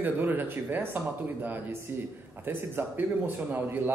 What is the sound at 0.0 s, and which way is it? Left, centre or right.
Speech, right.